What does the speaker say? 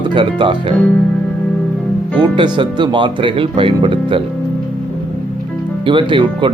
கருத்தாக ஊட்டச்சத்து மாத்திரைகள் பயன்படுத்தல். இவற்றை உட்கொண்ட.